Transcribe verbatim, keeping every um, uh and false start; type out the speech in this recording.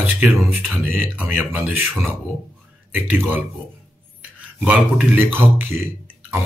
আজকের অনুষ্ঠানে আমি আপনাদের শোনাব একটি গল্প। গল্পটির লেখককে।